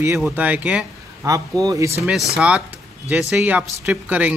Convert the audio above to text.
ये होता है कि आपको इसमें 7 जैसे ही आप स्ट्रिप करेंगे।